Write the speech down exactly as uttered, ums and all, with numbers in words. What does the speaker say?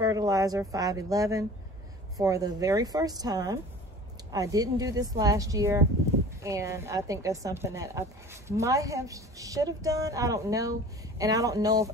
Fertilizer five eleven for the very first time. I didn't do this last year, and I think that's something that I might have should have done. I don't know. And I don't know if